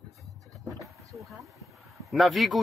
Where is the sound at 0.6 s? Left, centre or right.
Right.